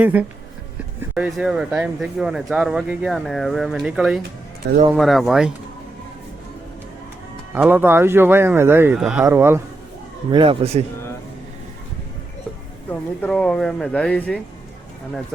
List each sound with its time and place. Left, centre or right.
0.0 s speech: centre
4.6 s speech: right
4.9 s speech: centre
7.5 s speech: centre
10.3 s a man's voice: right
12.9 s speech: centre